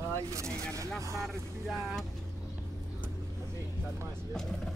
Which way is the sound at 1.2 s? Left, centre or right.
Centre.